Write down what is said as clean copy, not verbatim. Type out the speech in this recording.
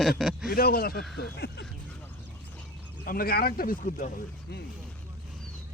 এটাও কথা সত্য। আপনাকে আরেকটা বিস্কুট দেওয়া হবে।